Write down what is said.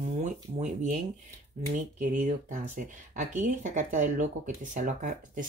Muy, muy bien, mi querido Cáncer. Aquí esta carta del loco que te salió acá, te